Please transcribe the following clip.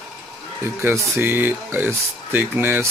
You can see its thickness.